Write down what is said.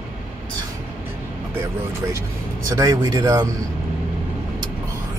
A bit of road rage. Today we did.